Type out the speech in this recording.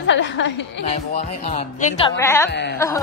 ภาษาไทย นายบอกว่าให้อ่าน ยังกับแรป